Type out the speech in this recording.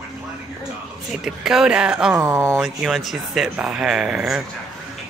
Say Dakota. Oh, he wants you to sit by her.